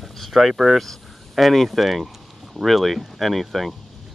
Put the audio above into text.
Stripers, anything, really anything.